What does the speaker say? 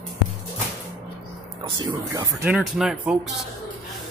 I'll see what we got for dinner tonight, folks.